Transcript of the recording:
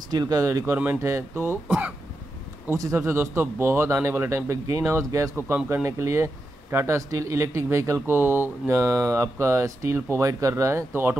Steel का requirement है। तो उस हिसाब से दोस्तों बहुत आने वाले टाइम पे green house gas को कम करने के लिए टाटा steel electric vehicle को आपका स्टील प्रोवाइड कर रहा है। तो ऑटो।